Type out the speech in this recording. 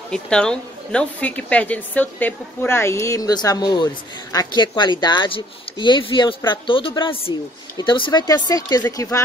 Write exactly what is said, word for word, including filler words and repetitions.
Então, não fique perdendo seu tempo por aí, meus amores. Aqui é qualidade e enviamos para todo o Brasil. Então, você vai ter a certeza que vai